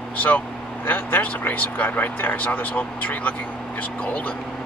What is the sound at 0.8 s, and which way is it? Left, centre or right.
Speech, left.